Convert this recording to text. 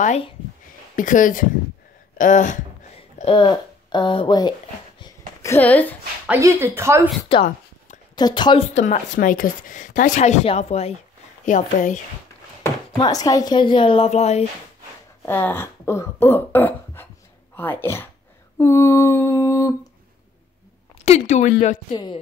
Why? Because, wait. Because I use the toaster to toast the Max Makers. They taste lovely. Lovely. Max Makers are lovely. Right, yeah. Ooh. Didn't do nothing.